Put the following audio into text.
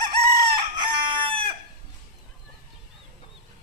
(no speech)